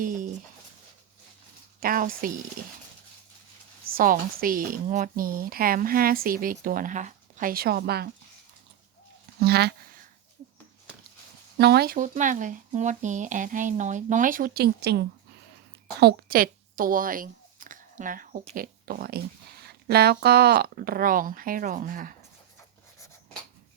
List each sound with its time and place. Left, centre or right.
0.0 s speech: right
1.8 s speech: right
3.9 s speech: right
9.4 s speech: right
11.5 s speech: right